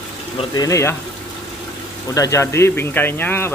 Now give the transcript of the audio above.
Seperti ini ya. Udah jadi bingkainya.